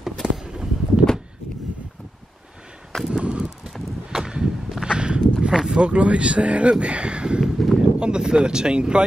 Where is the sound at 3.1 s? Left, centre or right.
Right.